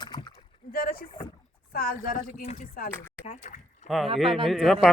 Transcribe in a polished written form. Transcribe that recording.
जराशी साल, जराशी किंचित साल आहे. काय? हा, ह्या ह्या.